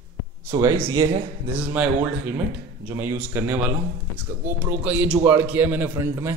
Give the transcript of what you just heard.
So guys ये है, this is my old helmet जो मैं यूज़ करने वाला हूँ। इसका GoPro का ये जुगाड़ किया है मैंने फ्रंट में।